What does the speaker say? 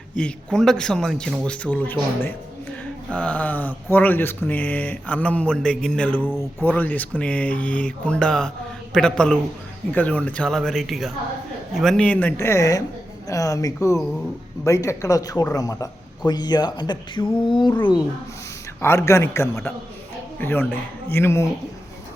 ఈ కుండకు సంబంధించిన వస్తువులు చూడండి. కూరలు చేసుకునే అన్నం వండే గిన్నెలు, కూరలు చేసుకునే ఈ కుండ పిడతలు, ఇంకా చూడండి చాలా వెరైటీగా. ఇవన్నీ ఏంటంటే మీకు బయట ఎక్కడ చూడరు అన్నమాట. కొయ్య అంటే ప్యూర్ ఆర్గానిక్ అనమాట. చూడండి ఇనుము.